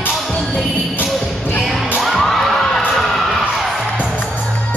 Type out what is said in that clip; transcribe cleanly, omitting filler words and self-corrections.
All the ladies put it down like.